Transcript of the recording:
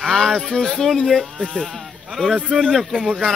Susunnye. Urasunnye ku mugaragaro.